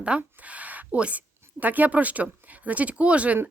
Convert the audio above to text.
Да? Ось, так я про що? Значить, кожен